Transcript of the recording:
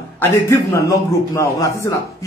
I dey give una long rope now. Una think say na.